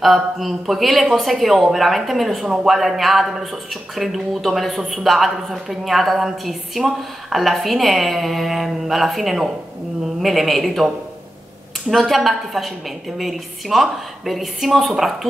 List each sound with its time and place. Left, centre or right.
0.0 s speech: centre
11.9 s speech: centre